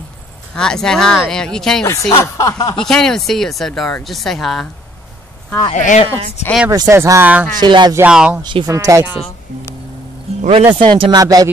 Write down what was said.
Hi, say hi. You can't even see you. You can't even see you. It's so dark. Just say hi. Hi. Amber says hi. She loves y'all. She's from Texas. We're listening to my baby.